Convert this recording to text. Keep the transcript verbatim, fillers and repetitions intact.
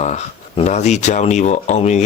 နာဇီဂျာမနီပေါ်အောင်မြင်